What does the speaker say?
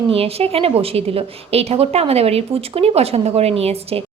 নিয়ে এসে এখানে বসিয়ে দিল। এই ঠাকুরটা আমাদের বাড়ির পুচকুনি পছন্দ করে নিয়ে এসছে।